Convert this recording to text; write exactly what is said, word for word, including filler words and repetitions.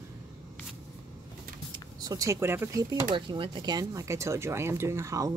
So take whatever paper you're working with. Again, like I told you, I am doing a Halloween.